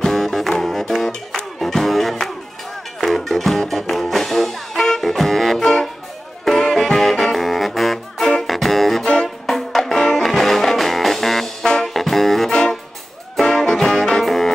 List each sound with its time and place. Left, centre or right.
0.0 s music: centre
6.4 s brass instrument: centre
9.0 s music: centre
9.5 s music: centre